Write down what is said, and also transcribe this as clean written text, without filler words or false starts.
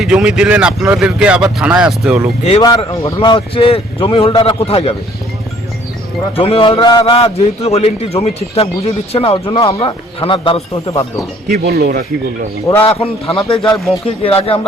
জমি দিলেন, আপনাদেরকে আবার থানায় আসতে হলো। এবার ঘটনা হচ্ছে জমি হোল্ডাররা কোথায় যাবে? জমি হোল্ডাররা যেহেতু ওলেন্টি জমি ঠিকঠাক বুঝিয়ে দিচ্ছে না, ওর জন্য আমরা থানার দ্বারস্থ হতে বাধ্য হলাম। কি বললো ওরা? কি বললো এখন? ওরা এখন থানাতে যায় মৌখিক, এর আগে আমরা।